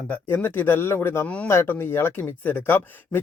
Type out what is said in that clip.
എന്നിട്ട് ഇതെല്ലാം കൂടി നന്നായിട്ടൊന്ന് ഇളക്കി മിക്സ് എടുക്കാം.